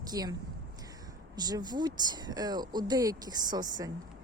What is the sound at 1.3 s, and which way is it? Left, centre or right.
Speech, centre.